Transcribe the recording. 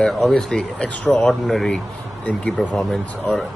Obviously extraordinary इनकी performance और।